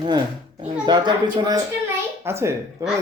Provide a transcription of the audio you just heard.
হ্যাঁ, যার যার পিছনে আছে তোমার।